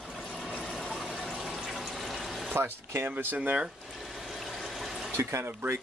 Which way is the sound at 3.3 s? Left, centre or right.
Right.